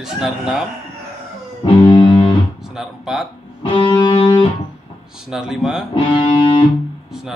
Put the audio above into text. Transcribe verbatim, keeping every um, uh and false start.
Senar enam, senar empat, senar lima, senar.